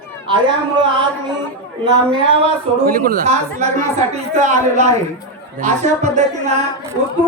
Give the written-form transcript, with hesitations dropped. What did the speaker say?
यामुळं आज मी मेळावा सोडून खास लग्नासाठी इथं आलेलो आहे. अशा पद्धतीनं उत्कृष्ट.